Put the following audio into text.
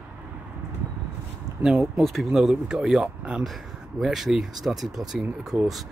Now, most people know that we've got a yacht, and we actually started plotting a course.